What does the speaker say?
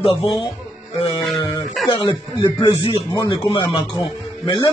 Avons faire le plaisir, monde ekoma ya Macron. Mais.